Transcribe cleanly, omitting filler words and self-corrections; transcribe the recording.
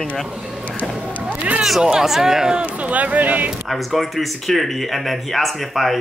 Man. So awesome, yeah. Celebrity. I was going through security and then he asked me if I